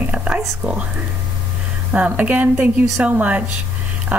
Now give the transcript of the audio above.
At the iSchool. Again, thank you so much.